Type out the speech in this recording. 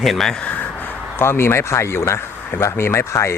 เห็นไหม ก็มีไม้ไผ่อยู่นะ เห็นปะมีไม้ไผ่